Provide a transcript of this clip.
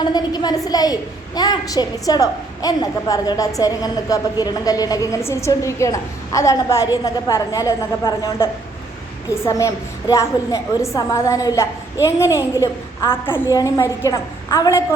എനിക്ക് മനസ്സിലായി, ഞാൻ ക്ഷമിച്ചടോ എന്നൊക്കെ പറഞ്ഞുകൊണ്ട് അച്ഛൻ ഇങ്ങനെ നിൽക്കുക. അപ്പോൾ കിരണും കല്യാണമൊക്കെ ഇങ്ങനെ ചിരിച്ചുകൊണ്ടിരിക്കുകയാണ്. അതാണ് ഭാര്യ എന്നൊക്കെ പറഞ്ഞാലോ എന്നൊക്കെ പറഞ്ഞുകൊണ്ട് ഈ സമയം രാഹുലിന് ഒരു സമാധാനമില്ല. എങ്ങനെയെങ്കിലും ആ കല്യാണി മരിക്കണം, അവളെ.